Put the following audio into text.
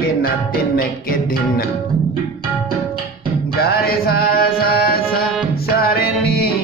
के ना तिन के धिन। गा रे सा सा सा सा रे नी।